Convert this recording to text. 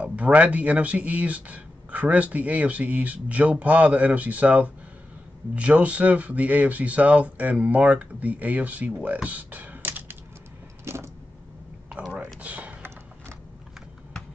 Brad the NFC East, Chris the AFC East, Joe Pa the NFC South, Joseph the AFC South, and Mark the AFC West. All right.